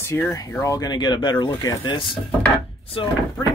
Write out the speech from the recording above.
Here, you're all going to get a better look at this. So pretty